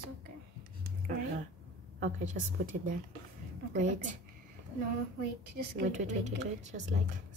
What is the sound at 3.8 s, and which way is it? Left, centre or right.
Speech, right.